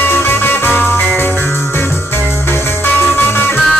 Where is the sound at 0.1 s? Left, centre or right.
Left.